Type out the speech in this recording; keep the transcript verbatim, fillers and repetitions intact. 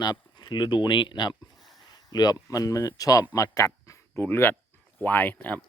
นะครับฤดูนี้นะครับ เหลือบมันมันชอบมากัดดูดเลือดควายนะครับ